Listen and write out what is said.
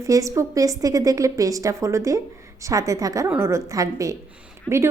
Facebook page থেকে দেখলে পেজটা ফলো দিয়ে সাথে থাকার অনুরোধ থাকবে। ভিডিও।